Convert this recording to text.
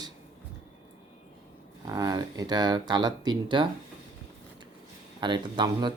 আর এটার কালার তিনটা, আর এটার দাম হলো।